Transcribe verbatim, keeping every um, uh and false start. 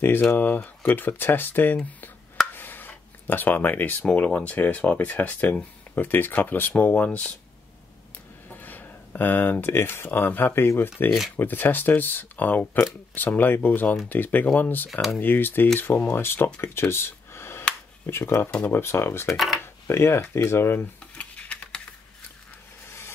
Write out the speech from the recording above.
These are good for testing. That's why I make these smaller ones here, so I'll be testing with these couple of small ones. And if I'm happy with the with the testers, I'll put some labels on these bigger ones and use these for my stock pictures, which will go up on the website obviously. But yeah, these are um,